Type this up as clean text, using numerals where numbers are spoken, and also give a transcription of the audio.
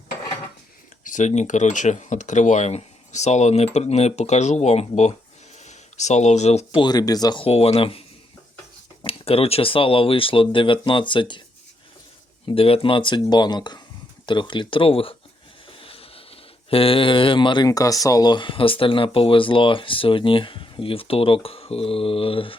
Сьогодні, короче, відкриваємо. Сало не покажу вам, бо сало вже в погребі заховане. Короче, сало вийшло 19 банок трьохлітрових. Маринка сало остальне повезла сьогодні вівторок.